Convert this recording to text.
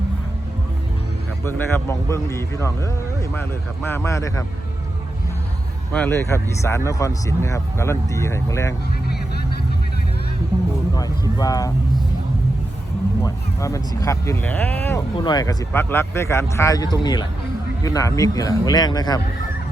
ครับเบิ้งนะครับมองเบิ้งดีพี่น้องเอ้ยมาเลยครับมาได้ครับ มาเลยครับอีสานนครศิลป์นะครับการันตีให้มาแรง ผู้น้อยคิดว่า ห่วยว่ามันสิคักอยืนแล้วผู้น้อยก็สิปักหลักในการทายอยู่ตรงนี้แหละอยู่หน้ามิกนี่แหละมาแรงนะครับ